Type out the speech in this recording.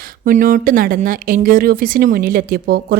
മുന്നോട്ട് നടന്ന് എൻക്വയറി ഓഫീസിന് മുന്നിലെത്തിയപ്പോൾ.